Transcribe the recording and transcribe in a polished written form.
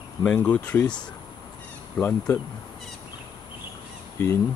Mango trees planted in